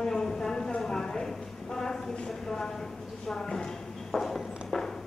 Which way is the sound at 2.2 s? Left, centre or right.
Centre.